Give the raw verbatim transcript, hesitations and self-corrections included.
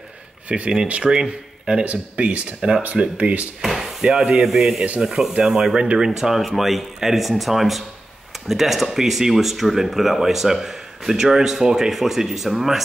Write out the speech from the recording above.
fifteen inch screen, and it's a beast, an absolute beast. The idea being it's gonna cut down my rendering times, my editing times. The desktop P C was struggling, put it that way. So the drone's four K footage, it's a massive